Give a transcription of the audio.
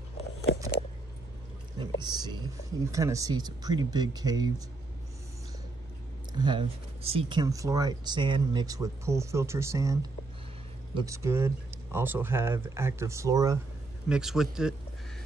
Let me see. You can kind of see it's a pretty big cave. I have Seachem Flourite sand mixed with pool filter sand. Looks good. Also have Active Flora mixed with it.